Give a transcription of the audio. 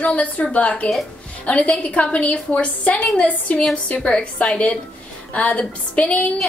Mr. Bucket. I want to thank the company for sending this to me. I'm super excited. The spinning